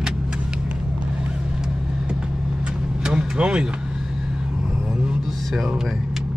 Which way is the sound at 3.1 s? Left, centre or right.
Right.